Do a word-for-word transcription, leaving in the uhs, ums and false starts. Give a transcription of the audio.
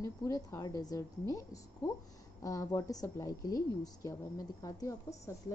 पूरे थार डेजर्ट में इसको वाटर सप्लाई के लिए यूज़ किया हुआ है। मैं दिखाती हूँ आपको सतलज।